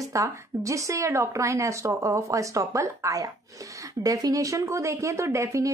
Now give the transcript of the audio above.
था जिससे यह doctrine of estoppel आया। डेफिनेशन को देखें तो डेफिनेशन।